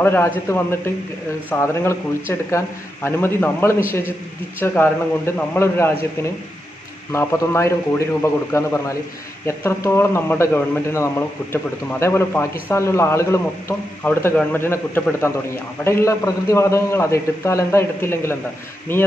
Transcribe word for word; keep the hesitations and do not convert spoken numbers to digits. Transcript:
രാജ്യത്ത് വന്നിട്ട് സാധനങ്ങൾ കുഴിച്ചെടുക്കാൻ അനുമതി നമ്മൾ നിഷേധിച്ച കാരണം കൊണ്ട് നമ്മളൊരു രാജ്യത്തിന് നാൽപ്പത്തൊന്നായിരം കോടി രൂപ കൊടുക്കുക എന്ന് പറഞ്ഞാൽ എത്രത്തോളം നമ്മുടെ ഗവൺമെൻറ്റിനെ നമ്മൾ കുറ്റപ്പെടുത്തും. അതേപോലെ പാകിസ്ഥാനിലുള്ള ആളുകൾ മൊത്തം അവിടുത്തെ ഗവൺമെൻറ്റിനെ കുറ്റപ്പെടുത്താൻ തുടങ്ങി. അവിടെയുള്ള പ്രകൃതിവാതകങ്ങൾ അത് എടുത്താൽ എന്താ, എടുത്തില്ലെങ്കിൽ എന്താ, നീ.